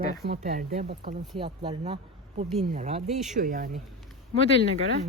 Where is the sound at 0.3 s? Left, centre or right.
Right.